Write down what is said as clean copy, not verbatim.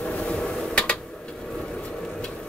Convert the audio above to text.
(no speech)